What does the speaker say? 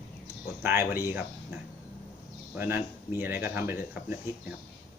อดตายพอดีครับนะ เพราะฉะนั้นมีอะไรก็ทำไปเถอะครับนะพริกนะครับ